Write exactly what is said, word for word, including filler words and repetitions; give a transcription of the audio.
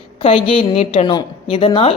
கையை நீட்டணும். இதனால்.